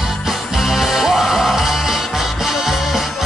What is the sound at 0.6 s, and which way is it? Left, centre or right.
Music, centre.